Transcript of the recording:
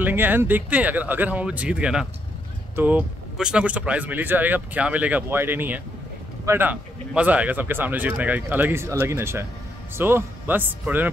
लेंगे एंड देखते हैं अगर हम जीत गए ना तो कुछ ना कुछ तो प्राइज़ मिल ही जाएगा। क्या मिलेगा वो आइडिया नहीं है, बट हाँ मज़ा आएगा सबके सामने जीतने का, एक अलग ही नशा है। सो बस थोड़ी देर में।